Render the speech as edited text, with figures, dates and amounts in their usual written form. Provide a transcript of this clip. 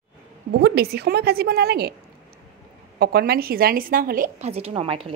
বহুত বেছি সময় ভাজিব নালাগে, অকণমান সিজাৰ নিচিনা হ'লেই ভাজিটো নমাই থ'লে।